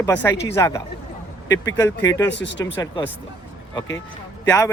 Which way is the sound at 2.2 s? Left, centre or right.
Left.